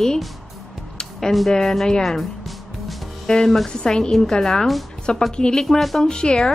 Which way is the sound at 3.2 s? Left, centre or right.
Centre.